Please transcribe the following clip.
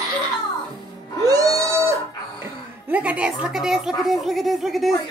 Look at this, look at this, look at this, look at this, look at this.